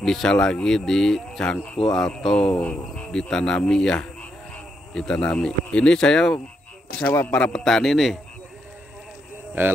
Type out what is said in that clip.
Bisa lagi dicangkul atau ditanami ya, ditanami. Ini saya sama para petani nih.